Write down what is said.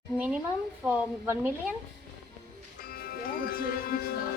Minimum for 1 million.